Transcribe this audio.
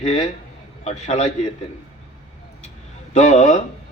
পাঠশালায় যেতেন। তো।